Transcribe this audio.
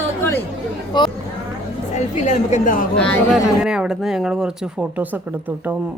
അങ്ങനെ അവിടുന്ന് ഞങ്ങൾ കുറച്ച് ഫോട്ടോസൊക്കെ എടുത്തു കേട്ടോ.